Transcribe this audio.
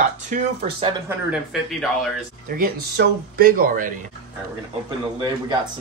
Got two for $750. They're getting so big already. All right, we're gonna open the lid. We got some